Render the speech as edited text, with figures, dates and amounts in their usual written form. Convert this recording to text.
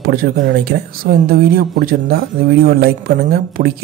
பிடிச்சிருக்குன்னு நினைக்கிறேன். ஸோ இந்த வீடியோ பிடிச்சிருந்தா இந்த வீடியோ லைக் பண்ணுங்கள். பிடிக்க.